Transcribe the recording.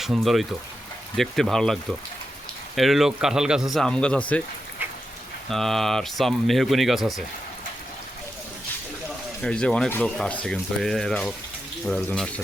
সুন্দর হইতো, দেখতে ভালো লাগতো। এর হলো কাঁঠাল গাছ আছে, আম গাছ আছে, আর মেহগনি গাছ আছে। এই যে অনেক লোক আসছে কিন্তু, এরাও ঘোরার জন্য আসছে।